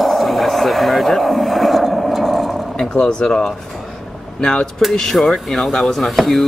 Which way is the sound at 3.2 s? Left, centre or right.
Left.